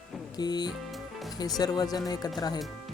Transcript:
की हे सर्वजण एकत्र आहेत.